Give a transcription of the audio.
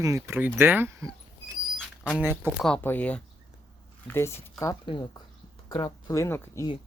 Не пройде, а не покапає 10 капельок, краплинок і.